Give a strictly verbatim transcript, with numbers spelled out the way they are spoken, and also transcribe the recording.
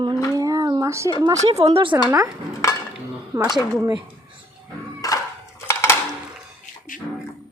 মুনিয়া মাসি মাসি ফোন ধরছে না? না, মাসে ঘুমে।